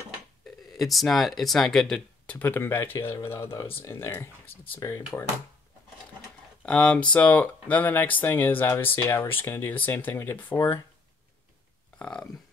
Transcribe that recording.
it's not good to put them back together without those in there. It's very important. So then the next thing is obviously, yeah, we're just going to do the same thing we did before.